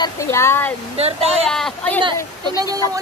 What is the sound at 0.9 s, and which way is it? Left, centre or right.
Speech, right.